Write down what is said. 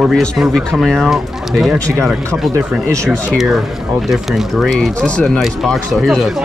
Morbius movie coming out. They actually got a couple different issues here, all different grades. This is a nice box though. Here's a